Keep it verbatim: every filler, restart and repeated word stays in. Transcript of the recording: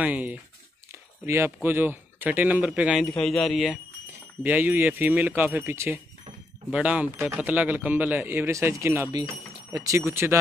ये। और ये आपको जो छठे नंबर पे गाय दिखाई जा रही है, ब्याई हुई है, फीमेल काफ है पीछे, बड़ा हम पे पतला गल कंबल है, एवरेज साइज की नाभि, अच्छी गुच्छेदार।